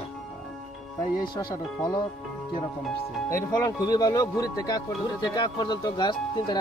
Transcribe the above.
তাই এই শশাটার ফলন কিরকম আসছে? এর ফলন খুবই ভালো, ঘুরি থেকে আগ পর্যন্ত গাছ 3-4।